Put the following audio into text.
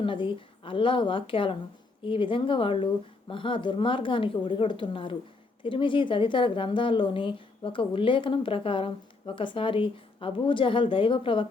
ఉన్నది అల్లాహ్ వాక్యాలను. ఈ విధంగా వాళ్ళు మహా దుర్మార్గానికి ఒడిగడుతున్నారు. తిర్మిజీ తదితర గ్రంథాల్లోని ఒక ఉల్లేఖనం ప్రకారం ఒకసారి అబూజహల్ దైవ ప్రవక్త.